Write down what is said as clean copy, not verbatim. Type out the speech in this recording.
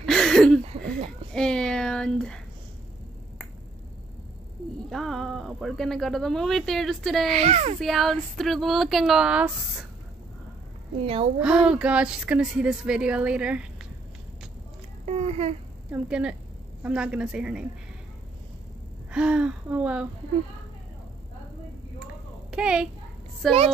And yeah, we're gonna go to the movie theaters today. See Alice Through the Looking Glass. No. Oh god, she's gonna see this video later. I'm not gonna say her name. Oh wow. Okay, so.